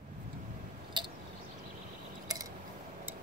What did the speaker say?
(no speech)